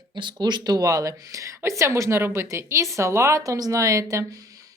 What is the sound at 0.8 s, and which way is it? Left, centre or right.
Speech, right.